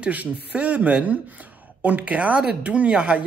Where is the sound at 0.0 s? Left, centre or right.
Right.